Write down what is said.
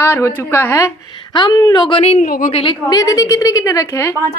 हो चुका है। हम लोगों ने इन लोगों के लिए दे दीदी कितने कितने रखे हैं?